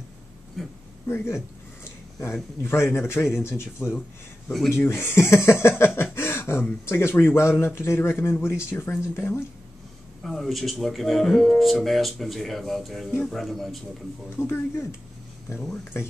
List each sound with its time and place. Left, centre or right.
0.6 s speech: centre
1.0 s a man's voice: left
1.9 s a sound: left
2.6 s a man's voice: left
6.1 s beatboxing: left
6.9 s a man's voice: left
10.2 s speech: centre
14.3 s a man's voice: left